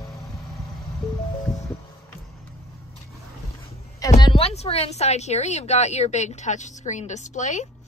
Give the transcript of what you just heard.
And then once we're inside here, you've got your big touchscreen display.